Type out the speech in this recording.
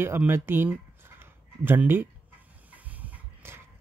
अब मैं 3 झंडी।